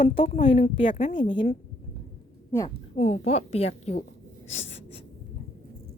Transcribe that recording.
นตกหน่อยหนึ่งเปียกนะนี่ไม่เห็น เนี่ย โอ้ เบาะเปียกอยู่